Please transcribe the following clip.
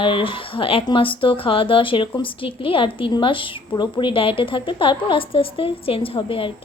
আর 1 মাস তো খাওয়া দাওয়া সেরকম স্ট্রিক্টলি, আর 3 মাস পুরোপুরি ডায়েটে থাকতে, তারপর আস্তে আস্তে চেঞ্জ হবে আর কি।